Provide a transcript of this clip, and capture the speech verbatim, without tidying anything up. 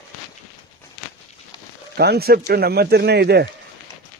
Concept ನಮ್ಮ ಹತ್ರನೇ ಇದೆ.